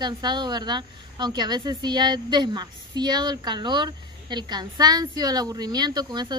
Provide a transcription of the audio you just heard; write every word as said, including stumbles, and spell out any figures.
Cansado, ¿verdad? Aunque a veces sí ya es demasiado el calor, el cansancio, el aburrimiento con esas.